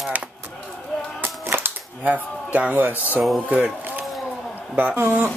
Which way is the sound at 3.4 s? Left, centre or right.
Right.